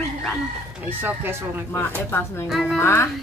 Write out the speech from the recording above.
Iso guys wong iki. Mae pas nang omah.